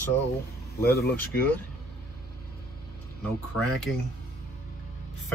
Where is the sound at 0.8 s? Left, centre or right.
Left.